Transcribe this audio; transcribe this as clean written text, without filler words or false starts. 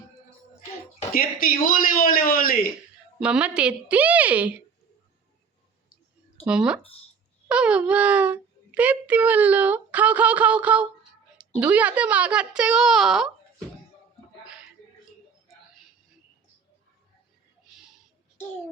তেত্তি ওলে ওলে ওলে। মাম্মা তেত্তি, মাম্মা, ও বাবা তেত্তি বললো। খাও খাও খাও খাও, দুই হাতে মা খাচ্ছে গো।